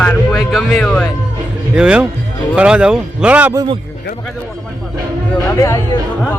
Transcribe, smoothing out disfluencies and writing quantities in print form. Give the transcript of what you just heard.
બારમું હોય, ગમે એ હોય. એવું એમ ફરવા જવું લડા આ બધું ઘરમાં કાંઈ જવું ઓટો મારીને પાછું. અમે આવીએ.